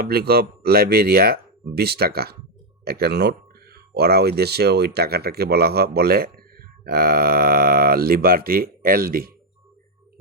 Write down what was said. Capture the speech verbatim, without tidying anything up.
Republic of Liberia বিশ টাকা একটা নোট। ওরা ওই দেশে ওই টাকাটাকে বলা হয়, বলে লিবার্টি এলডি।